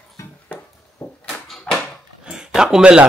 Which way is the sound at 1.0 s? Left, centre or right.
Left.